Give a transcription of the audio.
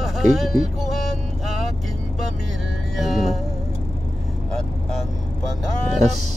Okay. Ayun, oh. Yes.